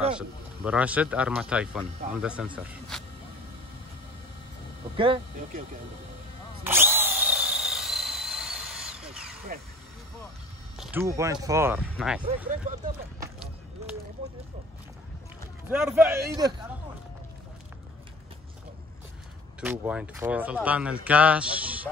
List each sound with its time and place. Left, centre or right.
0.7 s speech: centre
4.9 s speech: centre
6.6 s drill: centre
9.5 s speech: right
10.8 s speech: centre
12.4 s speech: right
13.2 s a sound: centre
15.7 s speech: centre
19.6 s speech: centre